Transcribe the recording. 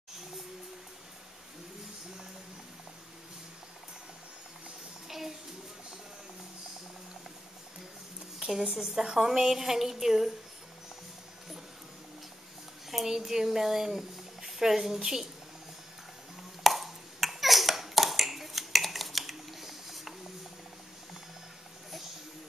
Okay, this is the homemade honeydew melon frozen treat.